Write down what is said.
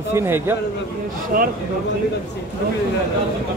Dolphin है क्या? Shark dolphin.